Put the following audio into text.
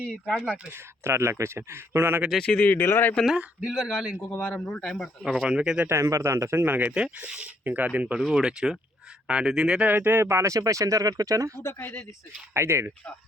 Third lactation. Third lactation. ఇప్పుడు మనకు వచ్చేసి ఇది డెలివరీ అయిపోయిందా? డెలివరీ కాలే, ఇంకొక వారం రోజులు టైం పడుతుంది. ఒక వన్ వీక్ అయితే టైం పడుతూ ఉంటుంది ఫ్రెండ్స్ మనకైతే. ఇంకా దీని పొడుగు కూడొచ్చు. అండ్ దీని అయితే పాలసీ పైసలు ఎంత వరకు కట్టుకోవచ్చానా? పూటకు 5 5 ఇస్తుంది. 5 5.